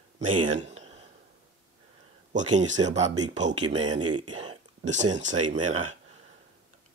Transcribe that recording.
Man, what can you say about Big Pokey, man? The sensei, man.